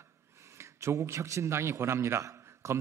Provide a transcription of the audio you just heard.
조국 혁신당이 권합니다.